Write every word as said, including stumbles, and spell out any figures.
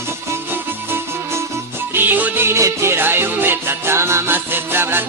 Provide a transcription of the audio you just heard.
Tri godine tjeraju me tata, mama, sestra, brat.